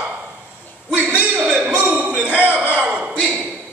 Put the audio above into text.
We live and move and have our being.